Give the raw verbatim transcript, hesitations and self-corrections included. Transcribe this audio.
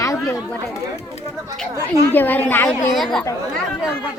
நாகப்பிள்ளை ஒரு போட்டோ. இங்கே வர நாகப்பிள்ளை ஒரு போட்டோ.